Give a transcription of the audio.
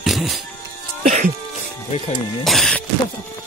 Boi khang ni.